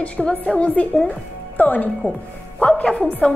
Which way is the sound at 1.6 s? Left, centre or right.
Left.